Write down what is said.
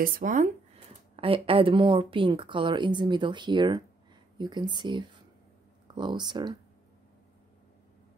This one, I add more pink color in the middle here. You can see closer.